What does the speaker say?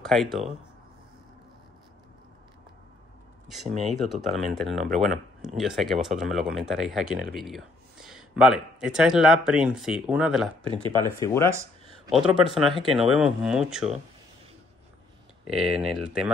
Kaito. Y se me ha ido totalmente el nombre. Bueno, yo sé que vosotros me lo comentaréis aquí en el vídeo. Vale, esta es una de las principales figuras. Otro personaje que no vemos mucho en el tema.